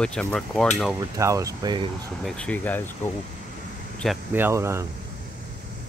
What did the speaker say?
Which I'm recording over Tawas Bay, so make sure you guys go check me out on.